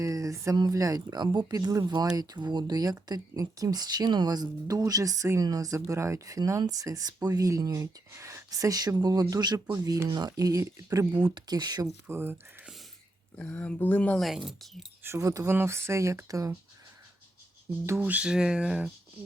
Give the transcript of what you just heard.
Замовляють або підливають воду, як то якимсь чином вас дуже сильно забирають фінанси, сповільнюють. Все, щоб було дуже повільно, і прибутки, щоб були маленькі. Щоб от воно все як-то дуже.